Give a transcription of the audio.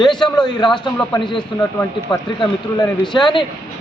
దేశంలో, ఈ రాష్ట్రంలో పనిచేస్తున్నటువంటి పత్రికా మిత్రులనే విషయాన్ని.